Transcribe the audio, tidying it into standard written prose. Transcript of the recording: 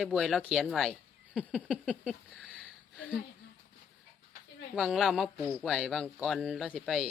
บวยเราเขียนไว้ วังเรามาปลูกไว้วังก่อนเราสิไป